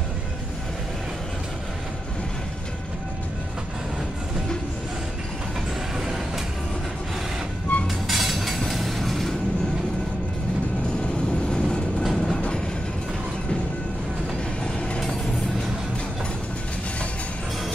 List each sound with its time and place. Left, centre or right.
5.9 s vehicle: centre
7.7 s music: left
8.1 s train: centre
12.0 s train: centre
12.4 s train: left